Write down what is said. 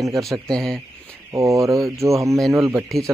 कर सकते हैं। और जो हम मैनुअल भट्टी।